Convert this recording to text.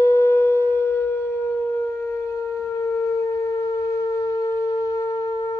(no speech)